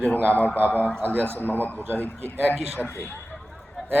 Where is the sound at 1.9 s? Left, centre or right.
Right.